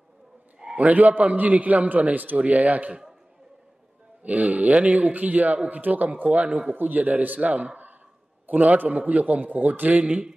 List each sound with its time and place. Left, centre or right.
0.7 s a man's voice: right
4.2 s a man's voice: right
6.7 s a man's voice: right
7.3 s a man's voice: right
8.5 s a man's voice: right